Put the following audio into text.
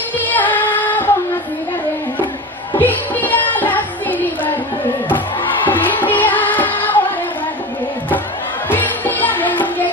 Kindia bonga sigare, Kindia lasiri bari, Kindia ore bari, Kindia menge.